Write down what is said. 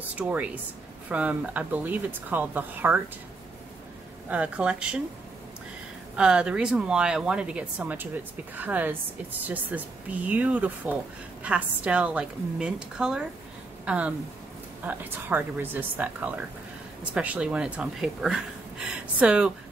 Stories from, I believe it's called the Heart Collection. The reason why I wanted to get so much of it is because it's just this beautiful pastel, like mint color. It's hard to resist that color, especially when it's on paper. So